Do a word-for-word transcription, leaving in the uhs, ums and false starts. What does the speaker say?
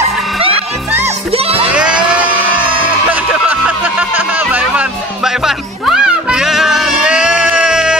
Mbak Evan, Mbak Evan. Wah, Yeah.